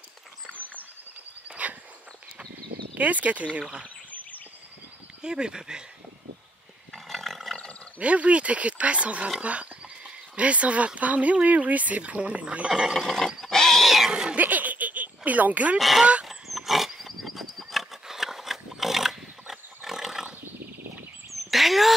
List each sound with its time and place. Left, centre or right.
1.5 s walk: right
2.9 s speech: right
5.2 s speech: right
6.9 s roar: centre
8.0 s speech: right
12.6 s speech: right
12.9 s pig: centre
13.8 s cat: centre
14.3 s a sound: right
16.3 s pig: centre
18.0 s a sound: centre
21.3 s a sound: centre